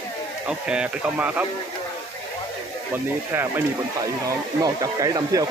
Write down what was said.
เอาแขกเข้ามาครับ วันนี้แทบไม่มีคนไทยพี่น้อง นอกจากไกด์นำเที่ยว